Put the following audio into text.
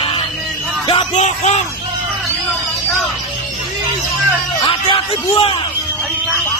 Gak bohong. Hati-hati buah.